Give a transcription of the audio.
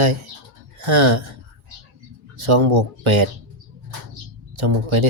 ได้ 5 2 บวก 8 2 บวก 8 ได้